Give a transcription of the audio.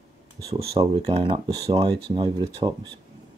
The sort of solder going up the sides and over the tops.